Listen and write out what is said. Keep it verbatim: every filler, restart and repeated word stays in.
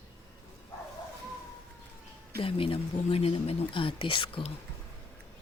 Dami ng bunga na naman ng atis ko.